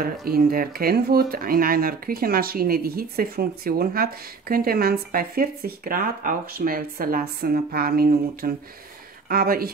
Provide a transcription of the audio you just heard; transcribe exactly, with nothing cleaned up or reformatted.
In der Kenwood, in einer Küchenmaschine, die Hitzefunktion hat, könnte man es bei vierzig Grad auch schmelzen lassen, ein paar Minuten. Aber ich